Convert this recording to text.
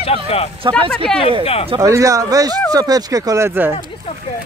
Czapka! Czapeczkę tu jest! Oliwia, weź czapeczkę koledze.